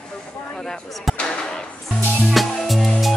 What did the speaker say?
Oh, that was perfect.